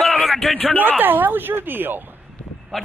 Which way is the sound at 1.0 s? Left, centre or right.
Right.